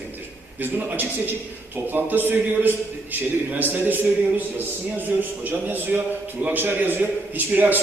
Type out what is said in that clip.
Biz bunu açık seçik toplantıda söylüyoruz, üniversitede söylüyoruz, yazısını yazıyoruz, hocam yazıyor, Tuğrul Akşar yazıyor. Hiçbir reaksiyon.